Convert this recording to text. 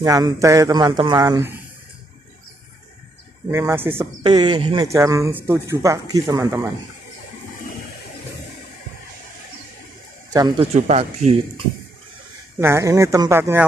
Nyantai teman-teman. Ini masih sepi, ini jam 7 pagi teman-teman. Jam 7 pagi. Nah, ini tempatnya.